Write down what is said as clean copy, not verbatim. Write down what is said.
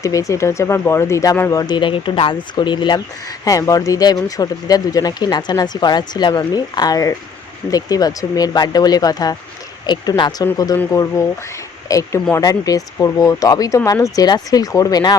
পেয়েছি এটা হচ্ছে আমার বড় দিদা। আমার বড় দিদাকে একটু ডান্স করিয়ে দিলাম। হ্যাঁ, বড় দিদা এবং ছোটো দিদা দুজনাকেই নাচানাচি করাচ্ছিলাম আমি। আর দেখতেই পাচ্ছ মেয়ের বার্থডে বলে কথা, একটু নাচন কোদন করবো, একটু মডার্ন ড্রেস পরবো, তবেই তো মানুষ জেলাস ফিল করবে না।